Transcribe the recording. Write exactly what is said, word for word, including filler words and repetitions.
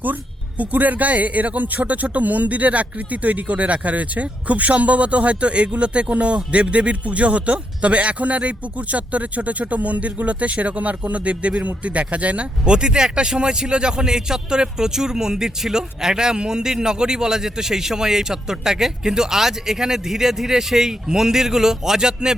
পুকুর, পুকুরের গায়ে এরকম ছোট ছোট মন্দিরের আকৃতি তৈরি করে রাখা রয়েছে। খুব সম্ভবত হয়তো এগুলোতে কোনো দেবদেবীর পুজো হতো। তবে এখন আর এই পুকুর চত্বরের ছোট ছোট মন্দিরগুলোতে সেরকম আর কোনো দেবদেবীর মূর্তি দেখা যায় না। অতীতে একটা সময় ছিল যখন এই চত্বরে প্রচুর মন্দির ছিল, একটা মন্দির নগরী বলা যেত সেই সময় এই চত্বরটাকে। কিন্তু আজ এখানে ধীরে ধীরে সেই মন্দিরগুলো অযত্নে।